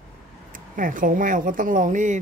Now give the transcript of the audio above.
แหมของใหม่ออกก็ต้องลองนี่